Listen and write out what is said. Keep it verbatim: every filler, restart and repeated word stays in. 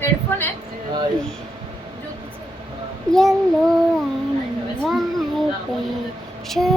Headphone आहे. Yellow आणि white.